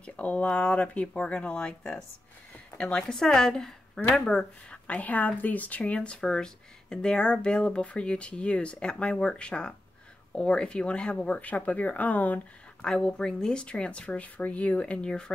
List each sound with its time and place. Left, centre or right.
0.0 s a woman's voice: centre
12.8 s a woman's voice: centre